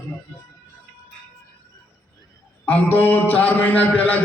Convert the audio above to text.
આમ તો 4 મહિના પહેલા.